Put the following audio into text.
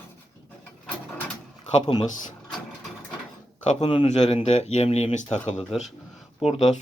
Kapımız. Kapının üzerinde yemliğimiz takılıdır. Burada